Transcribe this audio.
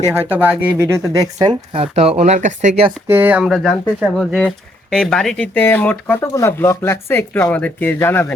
হয়তো বা আগে ভিডিওতে দেখছেন। তো ওনার কাছ থেকে আজকে আমরা জানতে চাবো যে এই বাড়িটিতে মোট কতগুলো ব্লক লাগছে, একটু আমাদেরকে জানাবেন।